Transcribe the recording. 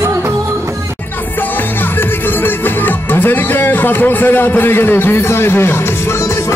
Özellikle patron Selahattin'e geliyor, düğün sahibi.